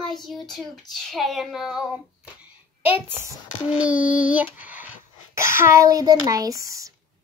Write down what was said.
My YouTube channel. It's me, Kylie the Nice.